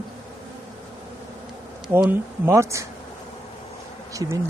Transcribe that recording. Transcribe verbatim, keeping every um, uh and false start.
on Mart iki bin.